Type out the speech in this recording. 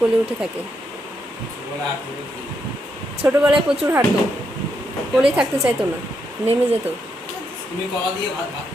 কোলে উঠে থাকে। ছোটবেলায় প্রচুর হাঁটতো, কোলে থাকতে চাইতো না, নেমে যেত। তুমি কলা দিয়ে ভাত।